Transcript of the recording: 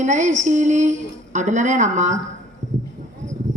వినయశీలి. అటులనేనమ్మా.